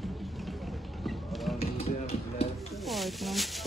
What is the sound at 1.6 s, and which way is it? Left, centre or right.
Music, centre.